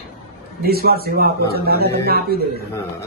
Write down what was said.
નિસ્વાર્થ સેવા આપો છો, દાદા તમને આપી દે. હા.